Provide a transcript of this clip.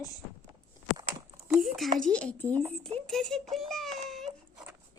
Bizi tercih ettiğiniz için teşekkürler.